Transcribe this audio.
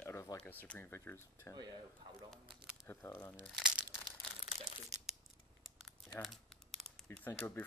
Out of like a Supreme Victors 10. Oh yeah, Hippowdon. Hippowdon, yeah. Protected. Yeah. You'd think it would be.